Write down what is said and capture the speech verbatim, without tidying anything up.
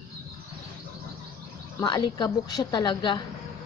Maalikabok siya talaga.